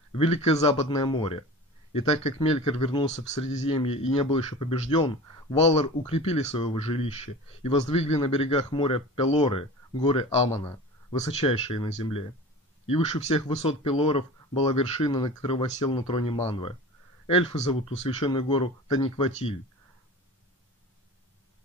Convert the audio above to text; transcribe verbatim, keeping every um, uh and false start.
Великое Западное море. И так как Мелькор вернулся в Средиземье и не был еще побежден, Валар укрепили свое жилище и воздвигли на берегах моря Пелоры, горы Амана, высочайшие на земле. И выше всех высот Пелоров была вершина, на которой воссел на троне Манве. Эльфы зовут ту священную гору Таникватиль.